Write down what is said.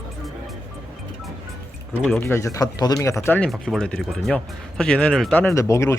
그리고 여기가 이제 다 더듬이가 다 잘린 바퀴벌레들이거든요. 사실 얘네를 다른 애들 먹이로.